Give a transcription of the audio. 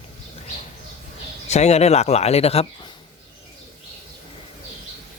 ใช้งานได้หลากหลายเลยนะครับ